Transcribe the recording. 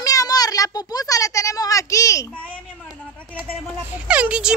Mi amor, la pupusa la tenemos aquí. Vaya, mi amor, nosotros aquí le tenemos la pupusa.